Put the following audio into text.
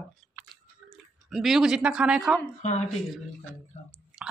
बीरू को जितना खाना है खाओ। हाँ ठीक है, खाओ।